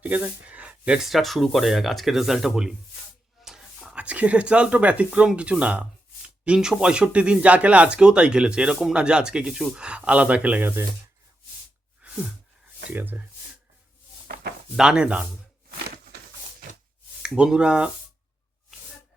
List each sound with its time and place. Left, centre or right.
0.0 s speech: centre
1.0 s speech: centre
3.4 s a sound: centre
3.8 s speech: centre
12.0 s a sound: centre
12.9 s speech: right
14.8 s speech: centre
17.2 s speech: centre